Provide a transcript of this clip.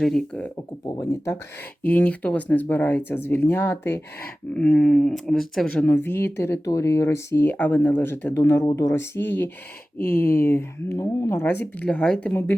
Рік окуповані, так? І ніхто вас не збирається звільняти. Це вже нові території Росії, а ви належите до народу Росії і, ну, наразі підлягаєте мобілізації.